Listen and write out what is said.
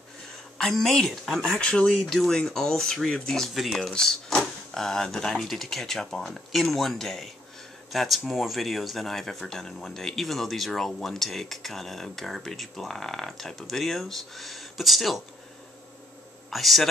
I made it! I'm actually doing all three of these videos that I needed to catch up on in one day. That's more videos than I've ever done in one day, even though these are all one take, kind of garbage, blah type of videos. But still, I said